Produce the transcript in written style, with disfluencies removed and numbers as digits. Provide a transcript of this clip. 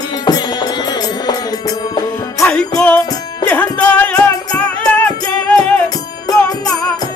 High গো কেন্দ্র নায়কে।